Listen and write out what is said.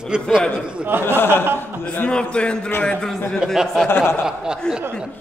Знов той Android розрядився.